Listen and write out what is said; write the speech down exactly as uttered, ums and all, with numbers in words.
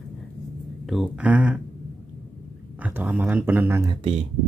Doa atau amalan penenang hati.